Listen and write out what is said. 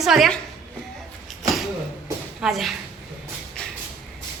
Sorry, आजा.